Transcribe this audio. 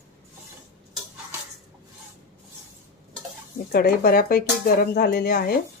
कढई बऱ्यापैकी गरम झालेली आहे.